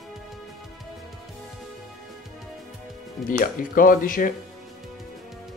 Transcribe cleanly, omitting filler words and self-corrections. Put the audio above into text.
Via il codice.